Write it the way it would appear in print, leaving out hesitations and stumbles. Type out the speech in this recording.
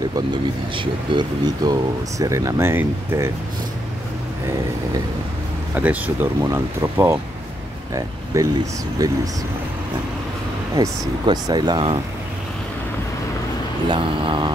Quando mi dici ho dormito serenamente, adesso dormo un altro po', bellissimo, bellissimo. Eh sì, questa è la